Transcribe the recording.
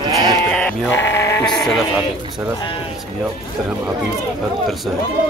300 درهم، 106,000 عطية، 5300 درهم عطية هاد الدرسه.